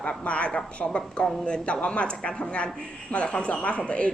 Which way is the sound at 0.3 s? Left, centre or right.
Left.